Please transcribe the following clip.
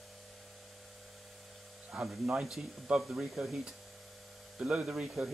190 above the Recoheat, below the Recoheat.